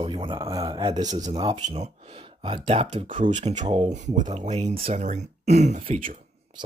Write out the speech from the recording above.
You want to add this as an optional. Adaptive cruise control with a lane centering feature.